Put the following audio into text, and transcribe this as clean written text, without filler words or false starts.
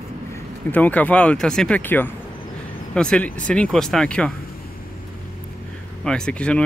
Então o cavalo tá sempre aqui, ó. Então se ele encostar aqui, ó. Ó, esse aqui já não